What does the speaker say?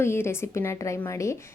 ಈ ರೆಸಿಪಿನ ಟ್ರೈ ಮಾಡಿ.